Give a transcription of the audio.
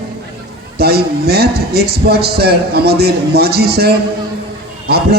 তাই math expert sir আমাদের মাঝি sir আপনার।